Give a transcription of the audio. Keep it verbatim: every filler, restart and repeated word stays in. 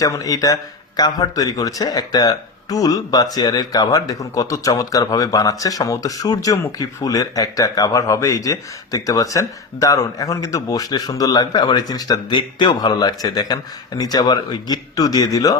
যেমন এইটা কাভার তৈরি করেছে, একটা টুল বা চেয়ারের কাভার। দেখুন কত চমৎকার ভাবে বানাচ্ছে, সম্ভবত সূর্যমুখী ফুলের একটা কাভার হবে। এই যে দেখতে পাচ্ছেন, দারুণ। এখন কিন্তু বসলে সুন্দর লাগবে, আবার এই জিনিসটা দেখতেও ভালো লাগছে। দেখেন নিচে আবার ওই গিট্টু দিয়ে দিল।